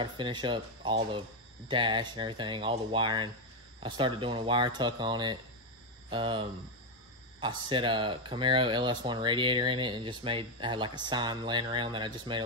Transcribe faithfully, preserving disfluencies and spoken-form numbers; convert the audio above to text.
To finish up all the dash and everything, all the wiring. I started doing a wire tuck on it. Um, I set a Camaro L S one radiator in it and just made, I had like a sign laying around that I just made a